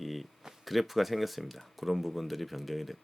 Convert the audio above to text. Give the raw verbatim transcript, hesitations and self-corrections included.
이 그래프가 생겼습니다. 그런 부분들이 변경이 됐고.